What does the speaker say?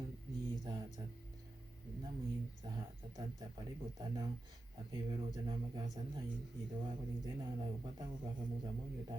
munī saha satañca baliputtānaṃ, sabbe verocanāmakā, sannayhitvā baliṃ senaṃ rāhubhaddamupāgamuṃ, samayodāni